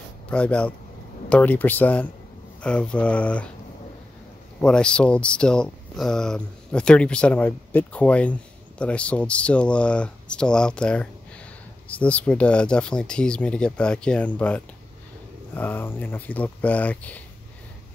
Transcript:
Probably about 30% of what I sold still, or 30% of my Bitcoin that I sold still out there. So this would definitely tease me to get back in, but you know, if you look back,